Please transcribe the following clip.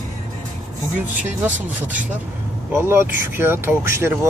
Bugün şey nasıldı satışlar? Vallahi düşük ya. Tavuk işleri bu.